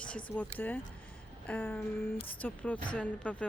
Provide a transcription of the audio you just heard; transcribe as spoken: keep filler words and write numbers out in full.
Złotych. sto procent bawełny.